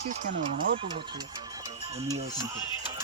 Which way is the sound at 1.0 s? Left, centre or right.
Centre.